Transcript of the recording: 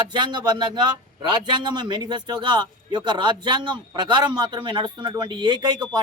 రాజ్యాంగబద్ధంగా, రాజ్యాంగం మేనిఫెస్టోగా ఈ యొక్క రాజ్యాంగం ప్రకారం మాత్రమే నడుస్తున్నటువంటి ఏకైక.